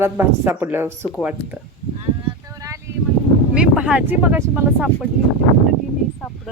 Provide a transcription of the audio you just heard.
भाजी सापडल्यावर सुख वाटतं. मी भाजी मगाशी मला सापडली होती, कुठं गेली सापडत.